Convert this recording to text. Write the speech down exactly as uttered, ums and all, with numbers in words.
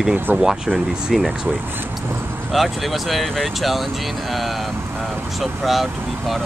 Leaving for Washington, D C next week. Well, actually, it was very, very challenging. Um, uh, we're so proud to be part of.